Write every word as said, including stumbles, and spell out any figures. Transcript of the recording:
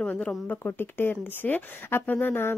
வந்து ரொம்ப கொட்டிக்கிட்டே இருந்துச்சு. அப்போ தான் நான்.